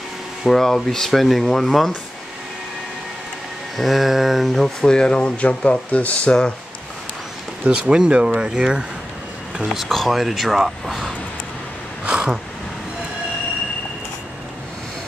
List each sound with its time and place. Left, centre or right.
0.5 s speech: centre
3.7 s speech: centre
4.8 s speech: centre
7.9 s speech: centre
9.7 s speech: centre
12.0 s a sound: right